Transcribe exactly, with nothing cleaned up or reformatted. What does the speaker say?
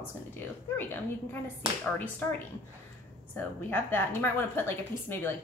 It's gonna do. There we go. And you can kinda see it already starting. So we have that, and you might wanna put like a piece of maybe like